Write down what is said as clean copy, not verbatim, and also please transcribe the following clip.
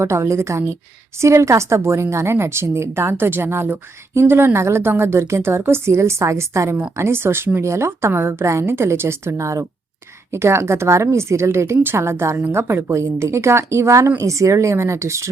అవ్వలేదు కానీ సీరియల్ కాస్త బోరింగ్ గానే నడిచింది. దాంతో జనాలు ఇందులో నగల దొంగ దొరికేంత వరకు సీరియల్ సాగిస్తారేమో అని సోషల్ మీడియాలో తమ అభిప్రాయాన్ని తెలియజేస్తున్నారు. ఇక గత వారం ఈ సీరియల్ రేటింగ్ చాలా దారుణంగా పడిపోయింది. ఇక ఈ వారం ఈ సీరియల్ ఏమైనా ట్విస్ట్